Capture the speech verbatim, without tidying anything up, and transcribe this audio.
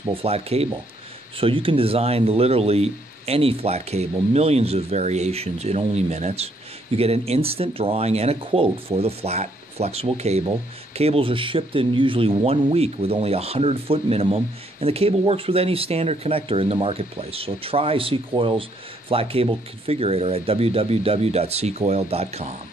Flat cable. So you can design literally any flat cable, millions of variations in only minutes. You get an instant drawing and a quote for the flat flexible cable. Cables are shipped in usually one week with only a hundred foot minimum, and the cable works with any standard connector in the marketplace. So try Cicoil's flat cable configurator at w w w dot c coil dot com.